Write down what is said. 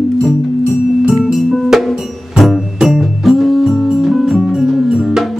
(no speech)